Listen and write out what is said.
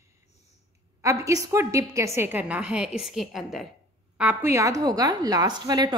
अब इसको डिप कैसे करना है इसके अंदर, आपको याद होगा लास्ट वाले।